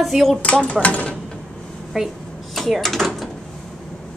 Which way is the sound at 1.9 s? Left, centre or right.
Centre.